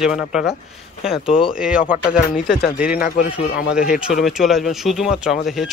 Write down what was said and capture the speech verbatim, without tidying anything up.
যাবেন আপনারা। হ্যাঁ, তো এই অফারটা যারা নিতে চান দেরি না করে আমাদের হেড শোরুমে চলে আসবেন। শুধুমাত্র আমাদের হেড।